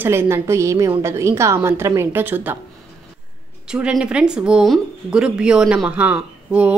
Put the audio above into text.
లేదంటూ ఏమీ ఉండదు. ఇంకా ఆ మంత్రం ఏంటో చూద్దాం. చూడండి ఫ్రెండ్స్, ఓం గురుభ్యో నమః. ఓం.